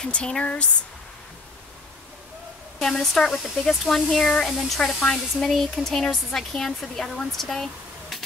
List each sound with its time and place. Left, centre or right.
0.0 s speech: centre
2.8 s speech: centre
4.5 s speech: centre